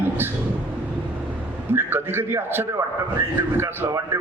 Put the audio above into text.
म्हणजे कधी कधी आश्चर्य वाटतं, म्हणजे इथे विकास लवांडे.